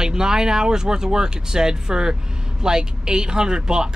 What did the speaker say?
Like 9 hours worth of work, it said, for like 800 bucks.